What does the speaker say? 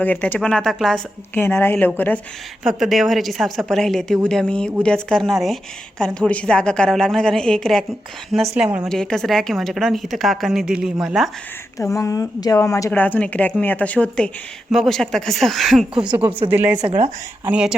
वगैरे त्याचे पण आता क्लास घेणार आहे लवकरच. फक्त देवघराची साफसफाई राहिली आहे, ती उद्या मी उद्याच करणार आहे, कारण थोडीशी जागा करावं लागणार, कारण एक रॅक नसल्यामुळे, म्हणजे एकच रॅक आहे माझ्याकडं आणि इथं काकांनी दिली मला. तर मग जेव्हा माझ्याकडं अजून एक रॅक मी आता शोधते. बघू शकता कसं खूपसं खूपसं दिलं आहे सगळं आणि याच्या.